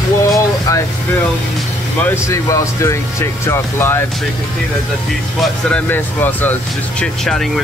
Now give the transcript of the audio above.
Wall I filmed mostly whilst doing TikTok live, so you can see there's a few spots that I missed whilst I was just chit-chatting with